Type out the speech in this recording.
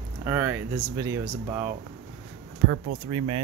Alright, this video is about purple 3